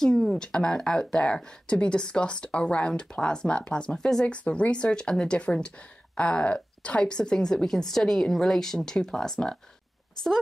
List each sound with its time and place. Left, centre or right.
0.0 s a woman's voice: centre